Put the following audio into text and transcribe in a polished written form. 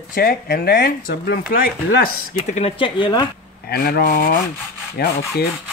Check and then sebelum flight last kita kena check ialah aileron. Ya, okey.